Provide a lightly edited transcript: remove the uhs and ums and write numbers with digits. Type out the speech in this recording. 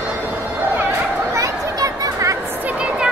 Where'd you get the mats to go down?